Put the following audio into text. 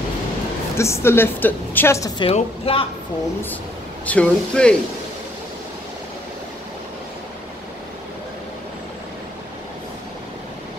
This is the lift at Chesterfield, platforms 2 and 3.